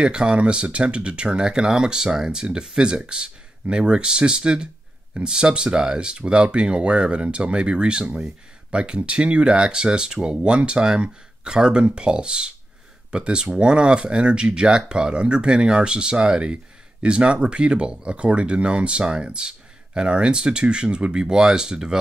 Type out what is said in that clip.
Economists attempted to turn economic science into physics, and they were assisted and subsidized without being aware of it until maybe recently by continued access to a one-time carbon pulse. But this one-off energy jackpot underpinning our society is not repeatable according to known science, and our institutions would be wise to develop.